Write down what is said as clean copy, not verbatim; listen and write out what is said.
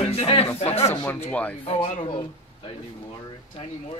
I'm gonna fuck someone's wife. Oh, I don't know. Tiny Maury. Tiny Maury.